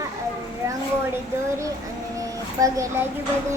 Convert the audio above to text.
રંગોળી દોરી અને પગે લાગી બધે.